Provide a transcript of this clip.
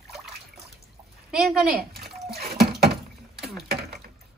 នេះកូននេះ។